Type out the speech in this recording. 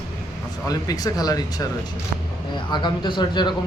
আচ্ছা, অলিম্পিক্সে খেলার ইচ্ছা রয়েছে। আগামীতে স্যার যেরকম।